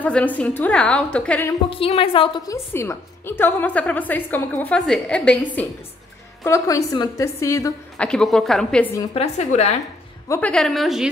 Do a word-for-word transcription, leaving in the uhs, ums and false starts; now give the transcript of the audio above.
Fazendo cintura alta, eu quero ele um pouquinho mais alto aqui em cima. Então, eu vou mostrar pra vocês como que eu vou fazer. É bem simples. Colocou em cima do tecido, aqui vou colocar um pezinho pra segurar. Vou pegar o meu giz.